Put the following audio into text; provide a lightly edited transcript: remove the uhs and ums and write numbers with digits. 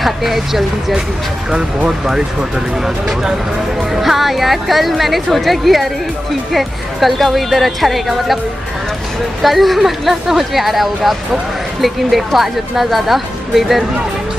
खाते हैं जल्दी जल्दी। कल बहुत बारिश हुआ था लेकिन आज बहुत। हाँ यार, कल मैंने सोचा कि अरे ठीक है कल का वेदर अच्छा रहेगा, मतलब कल मतलब समझ में आ रहा होगा आपको, लेकिन देखो आज उतना ज़्यादा वेदर भी।